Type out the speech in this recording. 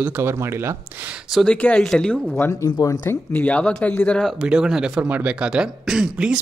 Cover ಮಾಡಿಲ್ಲ. So ಅದಕ್ಕೆ I tell you one important thing. ನೀವು ಯಾವಾಗಲೇ ಈ ಥರ ವಿಡಿಯೋಗಳನ್ನ ರೆಫರ್ ಮಾಡಬೇಕಾದ್ರೆ ಪ್ಲೀಸ್.